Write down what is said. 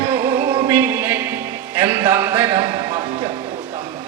പിന്നെ എന്തന്തരം മർത്യർക്കു.